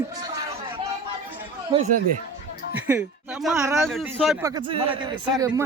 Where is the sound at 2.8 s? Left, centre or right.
Centre.